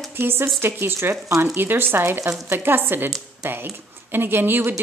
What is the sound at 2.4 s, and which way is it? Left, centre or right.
Speech, right.